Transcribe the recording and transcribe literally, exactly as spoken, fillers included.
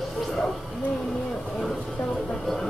It's so brand new and so freaking.